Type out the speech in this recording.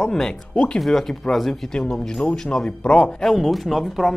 Max. O que veio aqui pro Brasil, que tem o nome de Note 9 Pro, é o Note 9 Pro.